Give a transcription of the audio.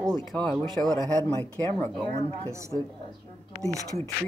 Holy cow, I wish I would have had my camera going, because these two trees.